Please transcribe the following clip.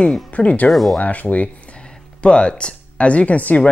Pretty durable actually, but as you can see right